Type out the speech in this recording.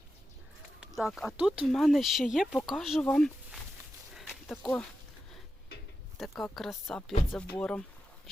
Так, а тут в мене ще є, покажу вам така краса під забором.